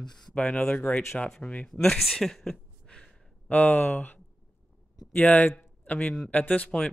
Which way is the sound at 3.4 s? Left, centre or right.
Left.